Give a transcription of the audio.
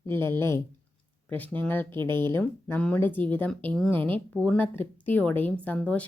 ഇല്ലല്ലേ? പ്രശ്നങ്ങൾക്കിടയിലും നമ്മുടെ ജീവിതം എങ്ങനെ പൂർണ്ണ തൃപ്തിയോടെയും സന്തോഷ.